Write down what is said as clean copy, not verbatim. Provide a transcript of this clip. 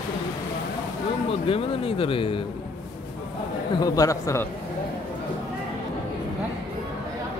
वो मग्गे में तो नहीं इधर वो बर्फ सा।